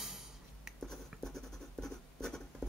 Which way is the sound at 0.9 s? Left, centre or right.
Centre.